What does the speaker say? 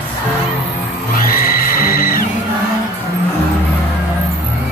(no speech)